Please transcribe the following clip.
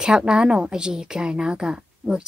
Khyak la no ayi gyai na ga. Wuk